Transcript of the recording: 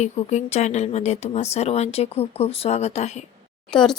Cooking चॅनलमध्ये तुम्हा सर्वांचे खूप खूप स्वागत आहे. तर.